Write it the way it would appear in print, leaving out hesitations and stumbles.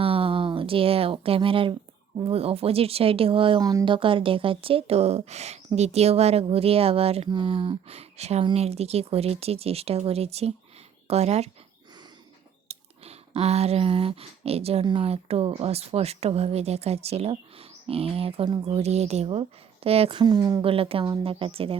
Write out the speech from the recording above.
যে ক্যামেরার অপোজিট সাইডে হয় অন্ধকার দেখাচ্ছে। তো দ্বিতীয়বার ঘুরিয়ে আবার সামনের দিকে করেছি, চেষ্টা করেছি করার। আর এজন্য একটু অস্পষ্টভাবে দেখাচ্ছিল, এখন ঘুরিয়ে দেব। তো এখন মুখগুলো কেমন দেখাচ্ছে।